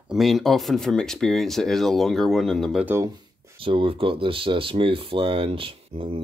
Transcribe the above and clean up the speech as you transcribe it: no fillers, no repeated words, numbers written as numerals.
I mean, often from experience, it is a longer one in the middle. So we've got this smooth flange, and then